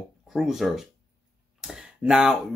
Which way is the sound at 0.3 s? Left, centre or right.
Centre.